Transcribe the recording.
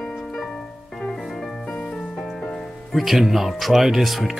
We can now try this with